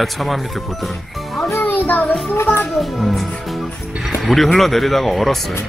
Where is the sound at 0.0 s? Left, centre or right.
Centre.